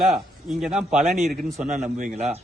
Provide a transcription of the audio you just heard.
இங்கதான் பழனி இருக்குன்னு சொன்னா நம்புவீங்களா?